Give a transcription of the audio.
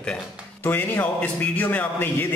हैं। तो any how इस वीडियो में आपने ये